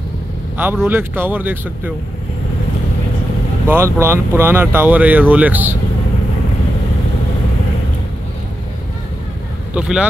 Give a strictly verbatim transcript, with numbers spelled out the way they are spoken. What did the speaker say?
आप Rolex tower देख सकते हो, बहुत पुराना पुराना टावर है ये रोलेक्स। तो फिलहाल।